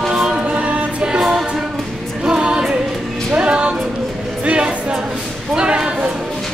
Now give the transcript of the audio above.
Let's go to party, fiesta, forever.